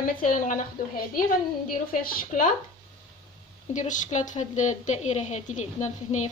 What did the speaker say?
مثلا غناخذوا هذه غنديروا فيها الشكلاط، نديروا الشكلاط في هذه الدائرة هذه اللي عندنا هنايا.